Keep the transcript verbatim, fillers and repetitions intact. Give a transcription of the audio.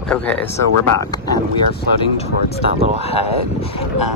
Okay, so we're back and we are floating towards that little hut. Um,